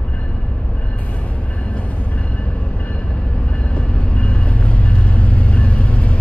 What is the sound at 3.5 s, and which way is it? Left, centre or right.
Vehicle, left.